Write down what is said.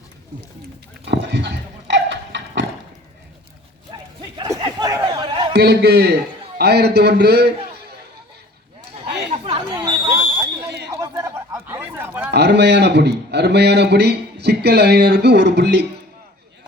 எங்களுக்கு 1001. அருமையான புடி, அருமையான புடி. சிக்கல் அணியினருக்கு ஒரு புள்ளி.